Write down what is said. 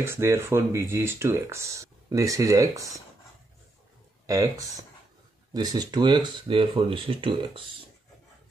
Therefore BG is 2x. This is x, x, this is 2x, therefore this is 2x.